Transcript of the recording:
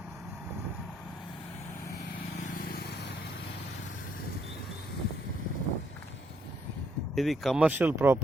ఇది commercial property.